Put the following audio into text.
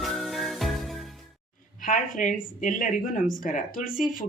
Hi friends, ಎಲ್ಲರಿಗೂ ನಮಸ್ಕಾರ. ತುಳಸಿ food.